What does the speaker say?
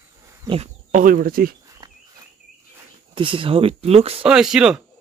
अगाडिबाट चाहिँ this is how it looks. ओइ सिरो।